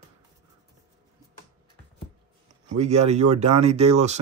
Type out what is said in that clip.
We got a Yordani De Los